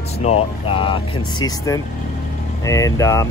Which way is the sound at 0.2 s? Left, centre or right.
Centre.